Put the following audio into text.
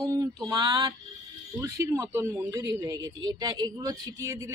তোমার তুলসীর মতন মঞ্জুরি হয়ে গেছে। এগুলো ছিটিয়ে দিলে।